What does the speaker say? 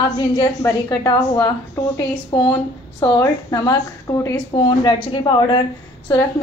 Half ginger बारीक कटा हुआ, 2 टीस्पून सॉल्ट नमक, 2 teaspoon red chilli powder, सुरख।